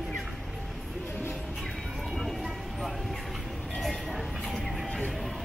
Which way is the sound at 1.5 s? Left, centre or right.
Centre.